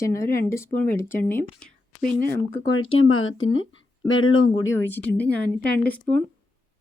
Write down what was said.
ഒരു 2 സ്പൂൺ വെളിച്ചെണ്ണയും പിന്നെ നമുക്ക് കുഴയ്ക്കാൻ പാകത്തിന് വെള്ളവും കൂടി ഒഴിച്ചിട്ടുണ്ട്. ഞാൻ 2 സ്പൂൺ.